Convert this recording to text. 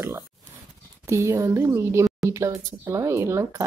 தீயை வந்து மீடியம் ஹீட்டில் வச்சுக்கலாம். இல்லைன்னா.